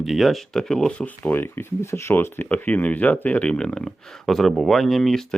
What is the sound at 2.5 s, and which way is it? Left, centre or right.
Speech, left.